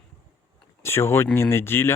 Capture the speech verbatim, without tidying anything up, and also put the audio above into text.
Сьогодні неділя.